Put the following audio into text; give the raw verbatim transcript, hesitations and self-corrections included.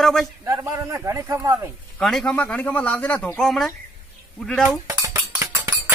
ભાઈ. દરબારોને ઘણી ખમાવે. ઘણી ખમા, ઘણી ખમા. લાવજે ધોકો હમણાં ઉડડાવું.